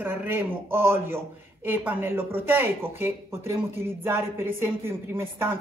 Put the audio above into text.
Trarremo olio e pannello proteico che potremo utilizzare per esempio in prima istanza.